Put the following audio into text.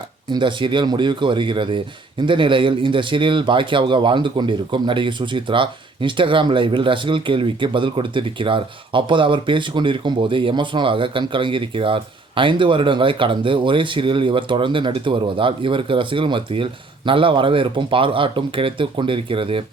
இந்த சீரியல் முடிவுக்கு வருகிறது. இந்த நிலையில் இந்த சீரியலில் பாக்கியாவாக வாழ்ந்து கொண்டிருக்கும் நடிகை சுசித்ரா இன்ஸ்டாகிராம் லைவில் ரசிகர்கள் கேள்விக்கு பதில் கொடுத்திருக்கிறார். அப்போது அவர் பேசிக்கொண்டிருக்கும் போது எமோஷனலாக கண் கலங்கியிருக்கிறார். 5 வருடங்களை கடந்து ஒரே சீரியலில் இவர் தொடர்ந்து நடித்து வருவதால் இவருக்கு ரசிகர்கள் மத்தியில் நல்ல வரவேற்பும் பாராட்டும் கிடைத்து கொண்டிருக்கிறது.